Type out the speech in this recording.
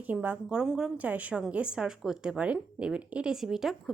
কিংবা গরম গরম চায়ের সঙ্গে সার্ভ করতে পারেন। দেখবেন এই রেসিপিটা খুব।